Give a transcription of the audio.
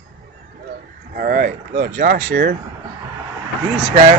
All right, little Josh here. He